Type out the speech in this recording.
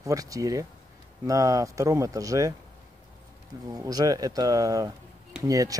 Квартире на втором этаже. Уже это не